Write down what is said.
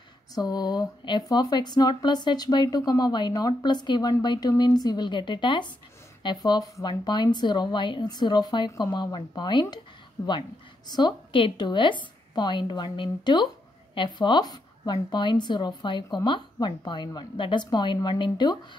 So f of x naught plus h by 2 comma y naught plus k1 by 2 means you will get it as f of 1.05 comma 1.1. So k2 is 0.1 into f of 1.05 comma 1.1, that is 0.1 into